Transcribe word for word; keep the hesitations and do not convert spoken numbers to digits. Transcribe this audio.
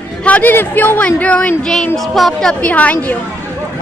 How did it feel when Derwin James popped up behind you?